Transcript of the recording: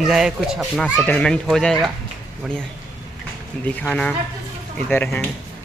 जाए कुछ अपना सेटलमेंट हो जाएगा, बढ़िया है। दिखाना इधर हैं।